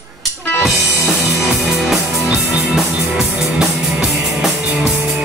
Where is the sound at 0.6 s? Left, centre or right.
Centre.